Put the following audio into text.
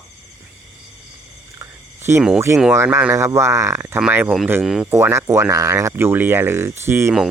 ขี้หมูขี้งัวกันบ้างนะครับ ว่าทำไมผมถึงกลัวนักกลัวหนานะครับยูเรียหรือขี้หมง